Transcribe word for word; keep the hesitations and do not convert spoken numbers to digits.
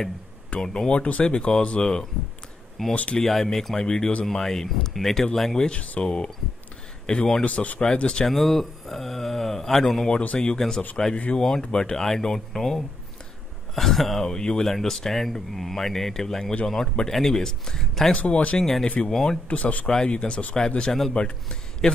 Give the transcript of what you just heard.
Don't know what to say because uh, mostly I make my videos in my native language. So if you want to subscribe this channel, uh, I don't know what to say. You can subscribe if you want, but I don't know you will understand my native language or not. But anyways, thanks for watching, and if you want to subscribe, you can subscribe the channel. But if